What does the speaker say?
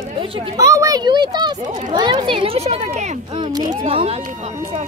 Oh wait, you eat those? Well, let me see. Let me show the cam. Nate's mom.